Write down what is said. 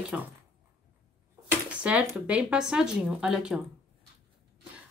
Aqui, ó. Certo? Bem passadinho. Olha aqui, ó.